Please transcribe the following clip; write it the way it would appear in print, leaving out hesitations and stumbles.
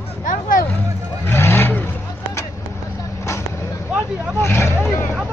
დარღვევა. მოდი, ამოდი.